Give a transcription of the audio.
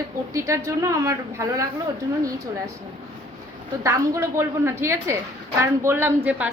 কুর্তিটার জন্য আমার ভালো লাগলো, ওর জন্য নিয়ে চলে আসলাম। তো দামগুলো বলবো না, ঠিক আছে, কারণ বললাম যে।